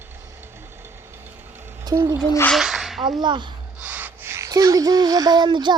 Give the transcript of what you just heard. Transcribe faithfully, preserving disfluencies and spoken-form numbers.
Tüm gücümüzle Allah. Tüm gücümüzle dayanacağız.